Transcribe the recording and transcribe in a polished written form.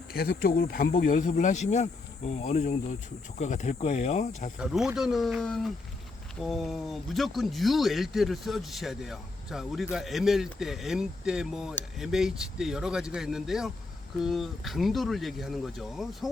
계속적으로 반복 연습을 하시면 어느 정도 조과가 될 거예요. 자, 로드는 무조건 UL대를 써주셔야 돼요. 자, 우리가 ML대, M대, 뭐 MH대 여러 가지가 있는데요. 그 강도를 얘기하는 거죠.